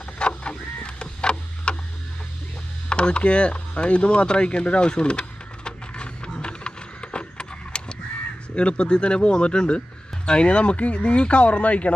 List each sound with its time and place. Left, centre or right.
0.2 s printer: left
2.9 s a sound: left
8.5 s a man's voice: left